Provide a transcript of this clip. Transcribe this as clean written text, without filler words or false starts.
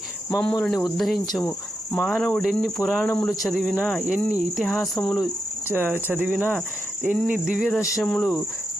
మమ్ములను ఉద్ధరించుము. మానవుడెన్ని పురాణములు చదివినా, ఎన్ని ఇతిహాసములు చదివినా, ఎన్ని దివ్య దర్శనములు